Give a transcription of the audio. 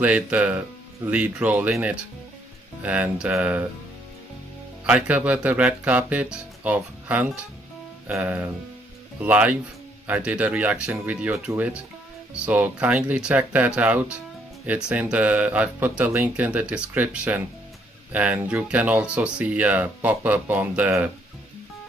Played the lead role in it, and I covered the red carpet of Hunt live. I did a reaction video to it, so kindly check that out. I've put the link in the description, and you can also see a pop-up on the